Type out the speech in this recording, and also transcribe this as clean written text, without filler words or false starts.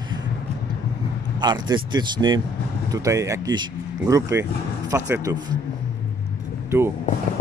Artystyczny tutaj jakiejś grupy facetów. Tu.